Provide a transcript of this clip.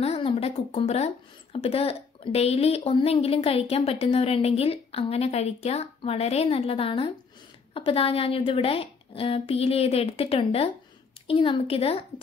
നമ്മുടെ കുക്കുംബർ. അപ്പോൾ ഇത് ഡെയിലി ഒന്നെങ്കിലും കഴിക്കാൻ പറ്റുന്നവരുണ്ടെങ്കിൽ അങ്ങനെ കഴിക്കുക, വളരെ നല്ലതാണ്. അപ്പോൾ ഇതാ ഞാനിതിവിടെ പീൽ ചെയ്തെടുത്തിട്ടുണ്ട്. ഇനി നമുക്കിത്